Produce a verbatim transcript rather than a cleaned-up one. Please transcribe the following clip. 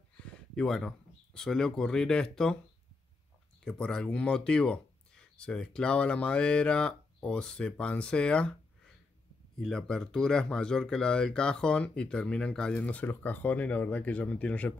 Y bueno, suele ocurrir esto, que por algún motivo se desclava la madera o se pancea y la apertura es mayor que la del cajón y terminan cayéndose los cajones, y la verdad que ya me tiene.